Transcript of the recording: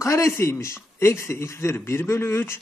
Karesiymiş. Eksi x üzeri 1 bölü 3.